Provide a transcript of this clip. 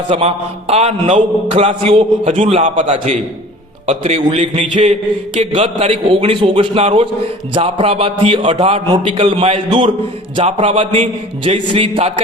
સમા આ 9 ખલાસીઓ હજુ લાપતા છે. અત્રે ઉલ્લેખનીય છે કે ગત તારીખ 19 ઓગસ્ટના રોજ જાફરાબાદથી 18 નોટિકલ માઇલ દૂર જાફરાબાદની જયશ્રી તાત્કાલિક.